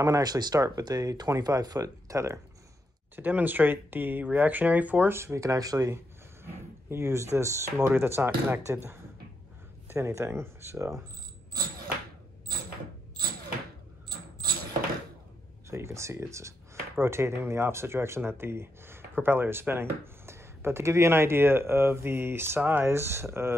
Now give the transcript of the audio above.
I'm gonna actually start with a 25-foot tether. To demonstrate the reactionary force, we can actually use this motor that's not connected to anything. So you can see it's rotating in the opposite direction that the propeller is spinning. But to give you an idea of the size